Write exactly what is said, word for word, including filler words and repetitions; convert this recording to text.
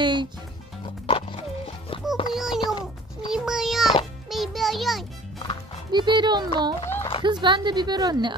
Biberon mu? Kız ben de biberon ne?